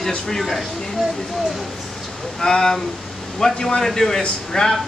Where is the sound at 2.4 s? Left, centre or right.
Centre.